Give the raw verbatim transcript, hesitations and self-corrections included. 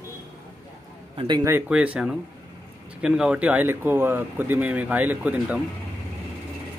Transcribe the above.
అంటే ఇంకా ఎక్కువ వేసాను. చికెన్ కాబట్టి ఆయిల్ ఎక్కువ, కొద్ది మేము ఆయిల్ ఎక్కువ తింటాం.